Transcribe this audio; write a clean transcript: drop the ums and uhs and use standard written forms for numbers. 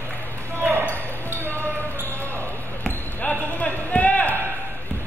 야, 조금만 힘내!